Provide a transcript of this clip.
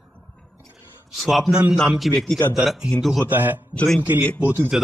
स्वप्नम नाम की व्यक्ति का धर्म हिंदू होता है, जो इनके लिए बहुत ही ज्यादा।